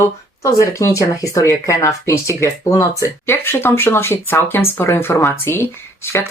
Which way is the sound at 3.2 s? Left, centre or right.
Left.